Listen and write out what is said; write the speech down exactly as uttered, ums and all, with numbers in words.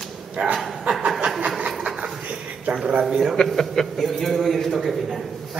Tan rápido. Yo, yo le doy el toque final.